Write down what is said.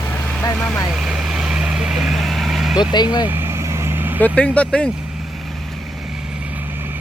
ได้มาใหม่ ตัวเต็งเลย ตัวตึง ตัวตึง